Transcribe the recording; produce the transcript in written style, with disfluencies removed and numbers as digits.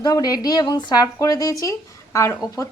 একদম রেডি এবং সার্ভ করে দিয়েছি। আর ওপর।